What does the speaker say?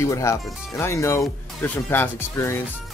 What happens. And I know there's some past experience.